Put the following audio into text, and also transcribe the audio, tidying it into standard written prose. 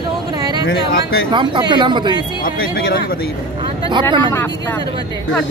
लोग रह रहे थे। आपका नाम बताइए। आपका इसमें क्या नाम बताइए। आपका नाम। की जरूरत है।